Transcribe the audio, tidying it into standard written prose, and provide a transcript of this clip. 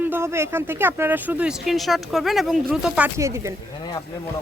হবে এখান থেকে আপনারা শুধু স্ক্রিনশট করবেন এবং দ্রুত পাঠিয়ে দিবেন। এখানে আপনি মনে